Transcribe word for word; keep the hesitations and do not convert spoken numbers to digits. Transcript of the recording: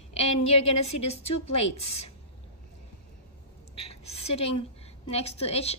And you're gonna see these two plates sitting next to each